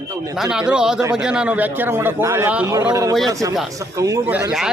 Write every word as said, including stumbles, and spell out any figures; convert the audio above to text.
ನಾನು ಅದ್ರ ಅದ್ರ ಬಗ್ಗೆ ನಾನು ವ್ಯಾಖ್ಯಾನ ಮಾಡಕ್ ಹೋಗಲ್ಲ. ಅವರವರ ವೈಯಕ್ತಿಕ. ಯಾ-.